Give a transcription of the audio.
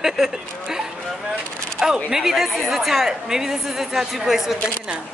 Oh, maybe this is the tattoo place with the henna.